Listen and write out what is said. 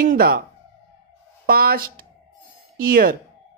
The past year.